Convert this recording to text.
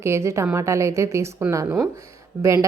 KG టమాటాలు అయితే తీసుకున్నాను. బెండ.